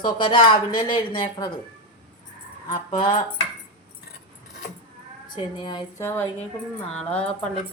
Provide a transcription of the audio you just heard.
ദിവസമൊക്കെ രാവിലെയല്ലേ എഴുന്നേക്കണത്. അപ്പം ശനിയാഴ്ച വൈകിക്കും, നാളെ പള്ളി.